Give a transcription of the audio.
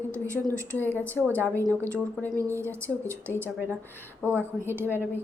কিন্তু ভীষণ দুষ্টু হয়ে গেছে, ও যাবেই না, ওকে জোর করে আমি নিয়ে যাচ্ছি, ও কিছুতেই যাবে না। ও এখন হেঁটে বেড়াবে।